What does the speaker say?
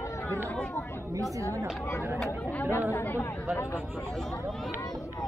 Misis na.